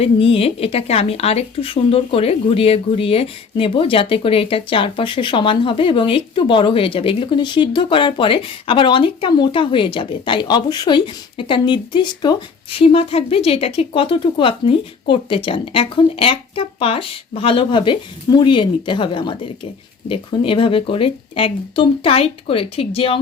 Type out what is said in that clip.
নিয়ে এটাকে আমি আরেকটু সুন্দর করে ঘুরিয়ে ঘুরিয়ে নেব, যাতে করে এটা চারপাশে সমান হবে এবং একটু বড় হয়ে যাবে। এগুলো কিন্তু সিদ্ধ করার পরে আবার অনেকটা মোটা হয়ে যাবে, তাই অবশ্যই একটা নির্দিষ্ট সীমা থাকবে যে এটা ঠিক কতটুকু আপনি করতে চান। এখন একটা পাশ ভালোভাবে মুড়িয়ে নিতে হবে আমাদেরকে। দেখুন, এভাবে করে একদম টাইট করে ঠিক যে।